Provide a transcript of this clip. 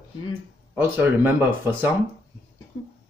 Also remember, for some.